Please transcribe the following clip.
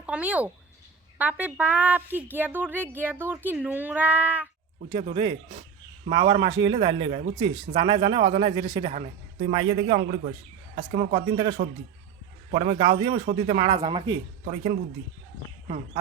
কমেও। বাপরে বাপ, কি গেদর রে গেদর, কি নোংরা। ওইটা তো রে, মা আর মাসি হইলে দাঁড়িয়ে গায়, বুঝছিস? জানায় জানে, অজানায় যেটা সেটা হানে। তুই মাইয়ে দেখি অঙ্করি কইস। আজকে মোর কদিন থেকে সর্দি, পরে আমি গাও দিয়ে আমি সর্দিতে মারা যাম নাকি? তোর এইখান বুদ্ধি। হুম।